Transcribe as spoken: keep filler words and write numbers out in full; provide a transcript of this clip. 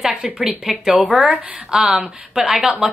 It's actually pretty picked over, um, but I got lucky.